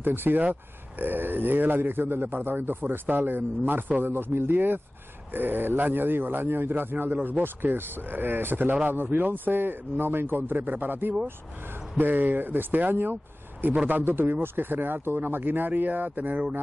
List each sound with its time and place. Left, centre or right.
0.0 s speech: right
4.6 s speech: right